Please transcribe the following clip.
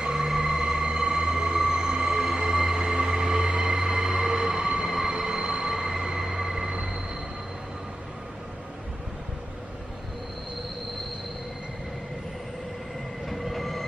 (no speech)